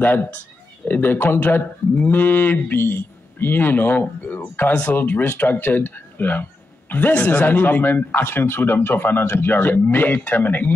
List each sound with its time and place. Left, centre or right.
0.8 s a man's voice: left